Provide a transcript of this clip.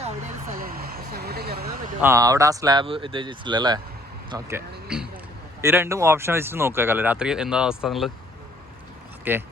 ആ, അവിടെ ആ സ്ലാബ് ഇത് വെച്ചിട്ടില്ല അല്ലേ? ഓക്കെ, ഈ രണ്ടും ഓപ്ഷൻ വെച്ചിട്ട് നോക്കുക അല്ലേ, രാത്രി എന്താ അവസ്ഥ എന്നുള്ളത്. ഓക്കെ.